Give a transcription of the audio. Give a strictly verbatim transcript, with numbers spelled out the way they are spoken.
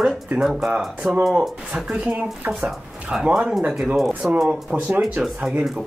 れってなんかその作品っぽさもあるんだけど、その腰の位置を下げると。